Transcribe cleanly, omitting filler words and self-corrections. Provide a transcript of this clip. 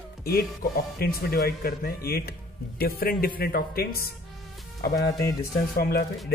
8 को ऑक्टेंट्स में डिवाइड करते हैं, 8 different different octants. अब आते हैं डिस्टेंस फॉर्मूला पे।